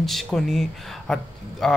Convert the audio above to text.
ఎంచుకొని.